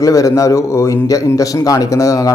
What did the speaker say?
വരുന്ന ഒരു ഇൻഡക്ഷൻ കാണിക്കുന്നത്.